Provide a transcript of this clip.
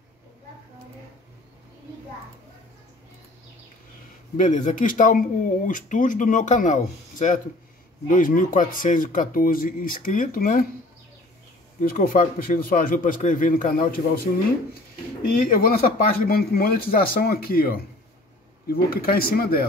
Beleza, aqui está o estúdio do meu canal, certo? 2.414 inscritos, né? Por isso que eu falo que preciso da sua ajuda para inscrever no canal, ativar o sininho. E eu vou nessa parte de monetização aqui, ó. E vou clicar em cima dela.